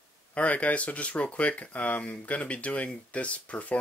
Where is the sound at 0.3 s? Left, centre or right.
Left.